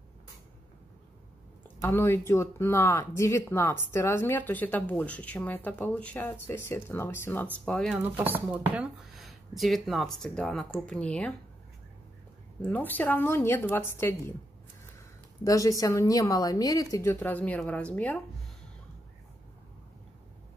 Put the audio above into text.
Оно идет на 19 размер, то есть это больше, чем это получается. Если это на 18,5, ну посмотрим. 19, да, она крупнее. Но все равно не 21. Даже если оно не маломерит, идет размер в размер.